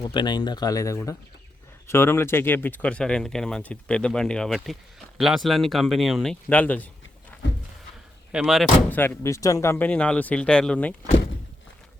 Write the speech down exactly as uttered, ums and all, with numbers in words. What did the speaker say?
Open అయిందా కాలేదా కూడా షోరూంలో చెక్ చేయించుకోరు సార్, ఎందుకైనా మంచిది, పెద్ద బండి కాబట్టి. గ్లాసులన్నీ కంపెనీ ఉన్నాయి. దాల్దోజీ MRF, sorry, Bridgestone company. నాలుగు సిల్ టైర్లు ఉన్నాయి.